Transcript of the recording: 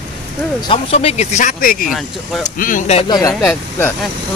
Sumsum iki disate iki. Hancur koyo. Heeh, lho.